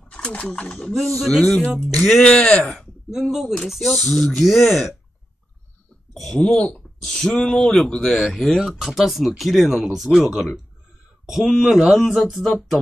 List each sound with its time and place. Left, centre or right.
0.1 s speech: centre
0.7 s speech: centre
2.6 s a sound: centre
3.2 s speech: centre
6.3 s speech: centre
12.1 s speech: centre